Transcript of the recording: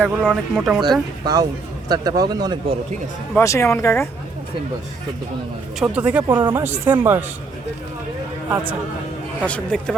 এগুলো অনেক মোটা মোটা। পাও, চারটা পাও কিন্তু অনেক বড়, ঠিক আছে। বয়সে কেমন কাকা? সেম বয়স, 14-15 মাস। 14 থেকে 15 মাস, সেম বয়স। আচ্ছা দর্শক দেখতে।